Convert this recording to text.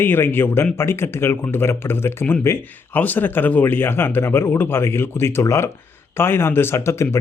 இறங்கியவுடன் படிக்கட்டுகள் கொண்டு வரப்படுவதற்கு முன்பே அவசர கதவு வழியாக அந்த நபர் ஓடுபாதையில் குதித்துள்ளார். தாய்லாந்து சட்டத்தின்படி.